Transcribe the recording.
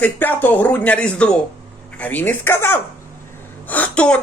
25 грудня Різдво. А він і сказав, хто